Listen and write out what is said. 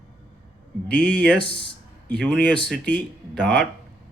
dsuniversity.